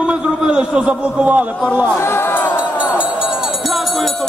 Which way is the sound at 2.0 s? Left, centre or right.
Left.